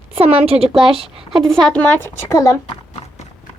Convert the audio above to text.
Tamam çocuklar. Hadi tatlım, artık çıkalım.